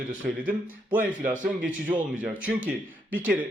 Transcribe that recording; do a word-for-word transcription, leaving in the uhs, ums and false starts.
De söyledim. Bu enflasyon geçici olmayacak. Çünkü bir kere